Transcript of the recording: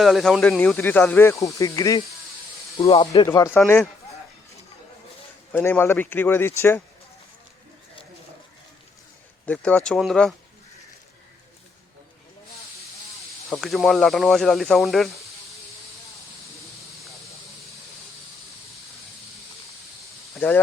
লালি সাউন্ডের নিউ 30 আসবে খুব শিগগিরই, পুরো আপডেট ভার্সানে। ওই এই মালটা বিক্রি করে দিচ্ছে, দেখতে পাচ্ছ বন্ধুরা। সব কিছু মাল লাটানো আছে লালি সাউন্ডের। যারা যারা।